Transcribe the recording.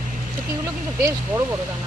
শুটকিগুলো কিন্তু বেশ বড় বড় দানা।